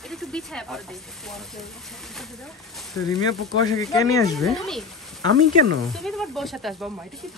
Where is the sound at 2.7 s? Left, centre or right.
Centre.